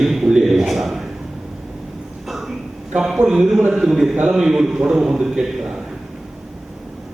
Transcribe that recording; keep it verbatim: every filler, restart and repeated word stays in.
உள்ளே வைக்கிறார்கள். கப்பல் நிறுவனத்தினுடைய தலைமையோடு தொடர்பு கொண்டு கேட்கிறார்கள்.